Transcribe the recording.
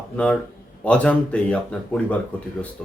আপনার অজান্তেই আপনার পরিবার ক্ষতিগ্রস্ত।